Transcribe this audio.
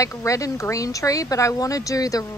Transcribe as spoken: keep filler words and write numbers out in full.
Like red and green tree, but I want to do the